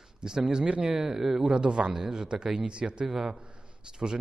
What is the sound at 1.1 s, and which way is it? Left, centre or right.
Speech, centre.